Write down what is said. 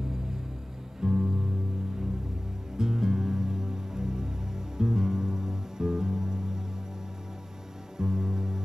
(no speech)